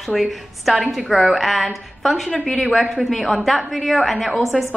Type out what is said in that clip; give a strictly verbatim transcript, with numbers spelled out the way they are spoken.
Actually starting to grow, and Function of Beauty worked with me on that video, and they're also